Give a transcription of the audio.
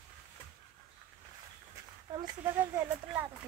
Vamos a ir a ver del otro lado.